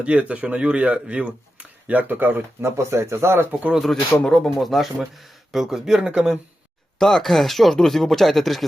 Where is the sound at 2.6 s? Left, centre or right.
Right.